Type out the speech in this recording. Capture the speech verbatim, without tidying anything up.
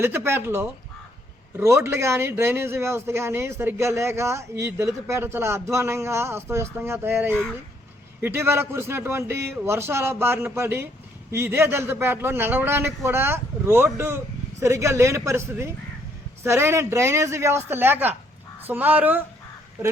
దళితపేటలో రోడ్లు కానీ డ్రైనేజీ వ్యవస్థ కానీ సరిగ్గా లేక ఈ దళితపేట చాలా అధ్వానంగా, అస్తవ్యస్తంగా తయారయ్యింది. ఇటీవల కురిసినటువంటి వర్షాల బారిన పడి ఇదే దళితపేటలో నడవడానికి కూడా రోడ్డు సరిగ్గా లేని పరిస్థితి. సరైన డ్రైనేజీ వ్యవస్థ లేక సుమారు.